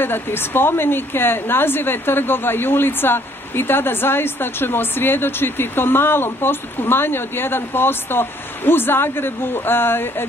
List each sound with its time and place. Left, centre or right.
0.0 s a woman's voice: left